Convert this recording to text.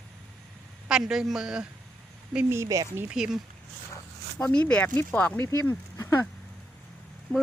ปั้นด้วยมือ ไม่มีแบบมีพิมพ์ บ่มีแบบมีปอกมีพิมพ์